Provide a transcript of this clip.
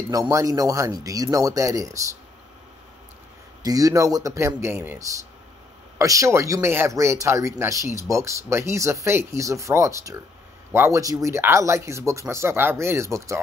No money, no honey. Do you know what that is? Do you know what the pimp game is? Or sure, you may have read Tariq Nasheed's books, but he's a fake. He's a fraudster. Why would you read it? I like his books myself. I read his books, The